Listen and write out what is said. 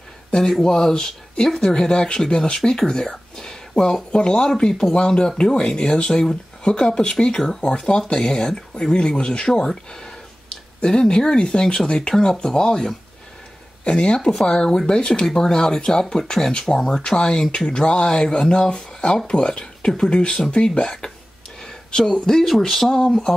than it was if there had actually been a speaker there. Well, what a lot of people wound up doing is they would hook up a speaker, or thought they had, it really was a short. They didn't hear anything, so they'd turn up the volume. And the amplifier would basically burn out its output transformer trying to drive enough output to produce some feedback. So these were some